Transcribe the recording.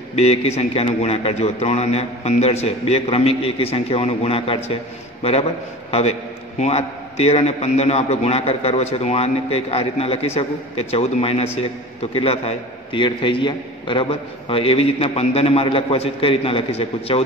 બે એકી સંખ્યાનો ગુણાકાર. જો 3 અને 15 છે, બે ક્રમિક એકી સંખ્યાઓનો ગુણાકાર છે, બરાબર? હવે હું આ 13 અને 15નો આપણે ગુણાકાર કરવો છે, તો હું આને કંઈક આ રીતના લખી શકું કે 14 માઇનસ 1 તો કેટલા થાય? 13 થઈ ગયા, બરાબર? હવે એવી જ રીતના 15ને મારે લખવા છે, કઈ રીતના લખી શકું? 14.